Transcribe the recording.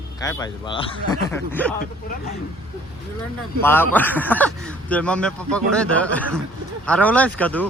काय पाहिजे बाळा? बाळा, तुझे मम्मी पप्पा कुठे आहेत? हरवलायस का तू?